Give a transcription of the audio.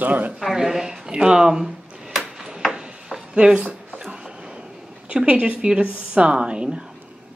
Saw it. I read it. There's two pages for you to sign.